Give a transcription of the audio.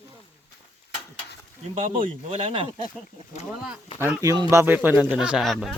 Yung baboy, nawala na. Yung baboy po nandun na sa baba.